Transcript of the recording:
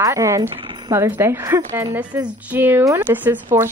And Mother's Day. And this is June. This is 4th